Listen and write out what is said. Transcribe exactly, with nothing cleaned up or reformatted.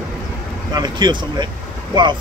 Trying to kill some of that wild.